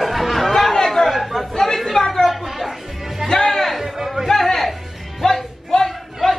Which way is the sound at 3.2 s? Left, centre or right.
Centre.